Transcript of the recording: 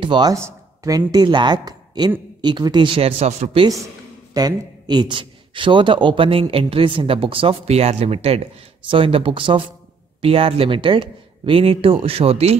It was 20 lakh in equity shares of rupees 10 each. Show the opening entries in the books of PR Limited. So in the books of PR Limited, we need to show the